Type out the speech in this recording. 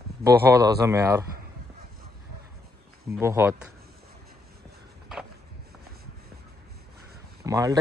बहुत औसम है यार, बहुत। माल्टा।